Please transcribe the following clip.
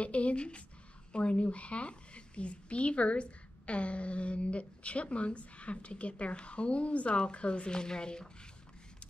Mittens or a new hat, these beavers and chipmunks have to get their homes all cozy and ready.